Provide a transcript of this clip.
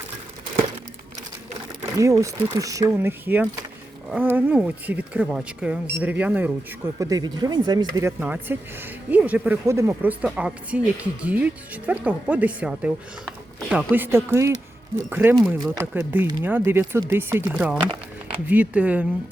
І ось тут ще у них є ну, ці відкривачки з дерев'яною ручкою по 9 гривень замість 19. І вже переходимо просто акції, які діють з 4 по 10. Так, ось такий крем-мило, таке диня, 910 грам від.